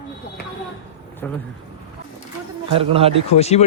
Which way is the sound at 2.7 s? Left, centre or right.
Centre.